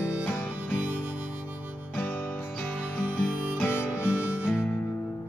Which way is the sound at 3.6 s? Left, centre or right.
Left.